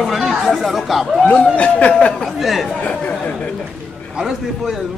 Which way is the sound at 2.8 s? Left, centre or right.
Left.